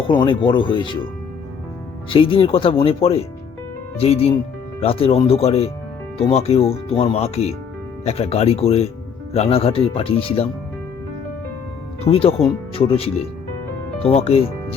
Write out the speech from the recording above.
তখন অনেক বড় হয়েছ। সেই দিনের কথা মনে পড়ে, যেই দিন রাতের অন্ধকারে তোমাকেও তোমার মাকে একটা গাড়ি করে রানাঘাটে পাঠিয়েছিলাম। তুমি তখন ছোট ছিলে, তোমাকে।